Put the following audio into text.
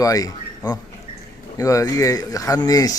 어? 이게 한니.